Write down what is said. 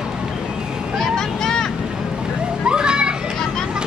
Kelihatan nggak? Kelihatan.